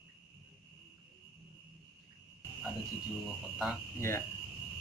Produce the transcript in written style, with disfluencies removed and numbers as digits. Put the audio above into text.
Ada 7 kotak. Ya.